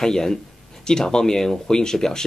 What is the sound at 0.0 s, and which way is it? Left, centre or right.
Speech, centre.